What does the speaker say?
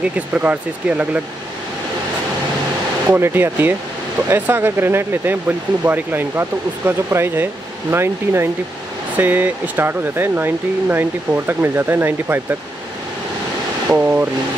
कि किस प्रकार से इसकी अलग अलग क्वालिटी आती है। तो ऐसा अगर ग्रेनाइट लेते हैं बिल्कुल बारीक लाइन का, तो उसका जो प्राइस है 90 से स्टार्ट हो जाता है, 90 94 तक मिल जाता है, 95 तक। और।